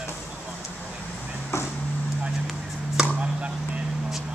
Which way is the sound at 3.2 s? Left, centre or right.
Right.